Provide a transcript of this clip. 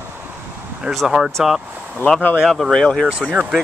There's the hardtop. I love how they have the rail here. So when you're a big